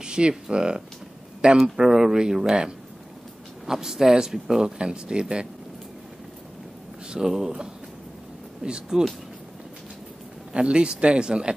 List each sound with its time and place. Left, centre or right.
0.0 s speech: right
1.8 s speech: centre
3.6 s speech: centre
7.1 s speech: centre
8.6 s speech: centre
10.5 s speech: right